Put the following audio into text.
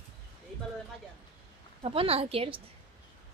Y ahí para lo demás ya. No, pues nada quiere usted.